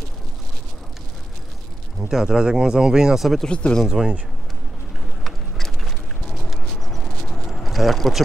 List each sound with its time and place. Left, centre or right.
2.0 s speech: centre
3.4 s speech: centre
3.8 s speech: centre
5.2 s a sound: centre